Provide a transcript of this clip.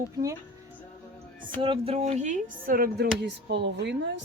Наступні 42, 42 з половиною.